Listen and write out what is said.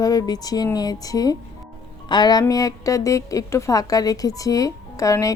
বিছিয়ে নিয়েছি। আর আমি একটা দিক একটু ফাঁকা রেখেছি, কারণ এই